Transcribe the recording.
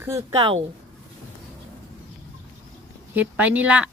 คือเก่า เฮ็ดไปนี่ละ